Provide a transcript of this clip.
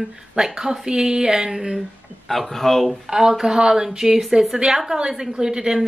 Like coffee and alcohol and juices. So the alcohol is included in